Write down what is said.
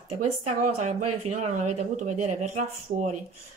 Questa cosa che voi finora non avete potuto vedere verrà fuori.